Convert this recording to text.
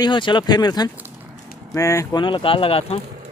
हो, चलो फिर मिलथन। मैं कोनो ला कॉल लगाता हूँ।